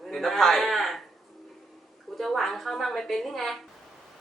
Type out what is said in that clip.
เดี๋ยวจะไพ่ กูจะวางเข้ามั่งไม่เป็นหรือไง